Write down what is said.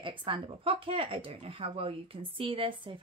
Expandable pocket. I don't know how well you can see this, so if